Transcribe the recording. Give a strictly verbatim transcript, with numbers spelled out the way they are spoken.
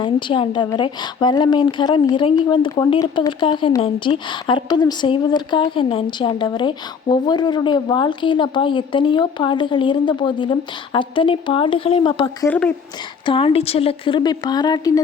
நன்றி ஆண்டவரே. வல்லமையின் கரம் இறங்கி வந்து கொண்டிருப்பதற்காக நன்றி. அற்புதம் செய்வதற்காக நன்றி ஆண்டவரே. ஒவ்வொருவருடைய வாழ்க்கையில் அப்பா எத்தனையோ பாடுகள் இருந்த போதிலும் அத்தனை பாடுகளையும் அப்பா கிருபை தாண்டி செல்ல கிருபை பாராட்டின.